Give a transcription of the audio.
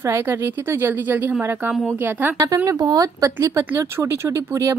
Fry कर रही थी, तो जल्दी जल्दी हमारा काम हो गया था। यहाँ पे हमने बहुत पतली पतली और छोटी छोटी पूरियां।